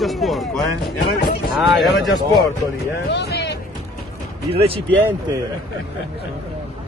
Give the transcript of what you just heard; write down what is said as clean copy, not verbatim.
Già sporco, eh? Era già sporco lì, eh? Il recipiente.